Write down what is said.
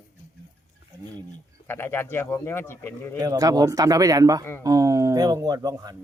อันนี้นี่ คันอาจารย์เชื่อผมนี่มันสิเป็นอยู่เด้ ครับผมตามดาวไปแดนบ่อ๋อ แต่ว่างวดวังหัน